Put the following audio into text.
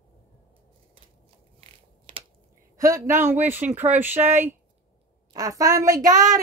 Hooked on Wishing Crochet. I finally got